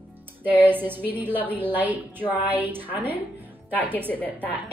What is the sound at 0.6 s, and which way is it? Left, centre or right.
A woman's voice, right.